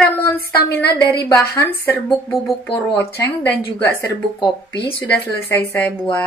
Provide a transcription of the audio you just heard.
Ramuan stamina dari bahan serbuk bubuk purwoceng dan juga serbuk kopi sudah selesai saya buat.